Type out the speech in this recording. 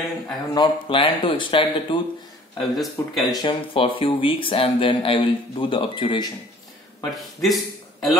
I have not planned to extract the tooth. I will just put calcium for a few weeks and then I will do the obturation. But this